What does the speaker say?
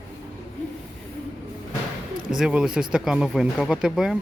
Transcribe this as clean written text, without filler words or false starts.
З'явилася ось така новинка в АТБ.